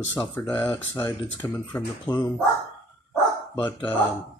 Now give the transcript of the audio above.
The sulfur dioxide that's coming from the plume. But